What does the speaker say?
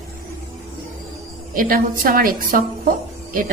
এটা হচ্ছে আমার এক্স অক্ষ, এটা।